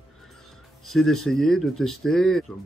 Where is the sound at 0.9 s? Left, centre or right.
Centre.